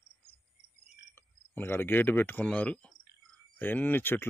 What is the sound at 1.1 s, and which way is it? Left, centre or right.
Speech, left.